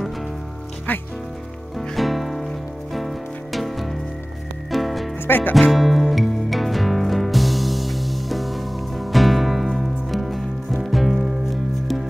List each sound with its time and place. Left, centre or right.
1.8 s music: centre
5.2 s music: left
5.5 s music: centre